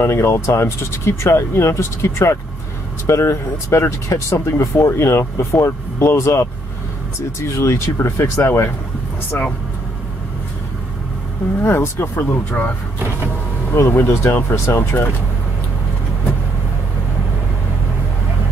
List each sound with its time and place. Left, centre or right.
0.0 s speech: left
9.3 s speech: left
11.6 s speech: left
13.8 s speech: left
14.2 s speech: left